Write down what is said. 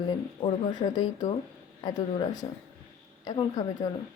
ওর ভরসাতেই তো এতদূর আসা। এখন খাবে চলো।